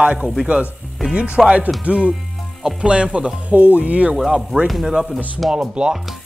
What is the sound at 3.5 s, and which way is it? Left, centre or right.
Speech, right.